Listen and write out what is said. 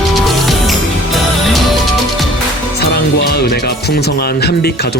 사랑과 은혜가 풍성한 한빛 가족.